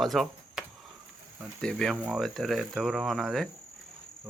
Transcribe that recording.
પાછળ તે બે હું આવે ત્યારે ધવરાવાના છે.